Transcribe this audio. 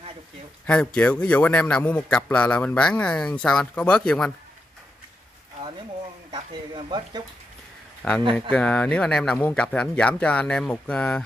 20 triệu. 20 triệu. Ví dụ anh em nào mua một cặp là mình bán sao anh? Có bớt gì không anh? Nếu mua cặp thì bớt chút. Nếu anh em nào mua một cặp thì anh giảm cho anh em một.